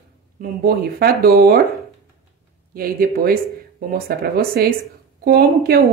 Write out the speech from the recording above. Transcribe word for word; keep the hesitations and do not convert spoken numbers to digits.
num borrifador. E aí, depois, vou mostrar pra vocês como que eu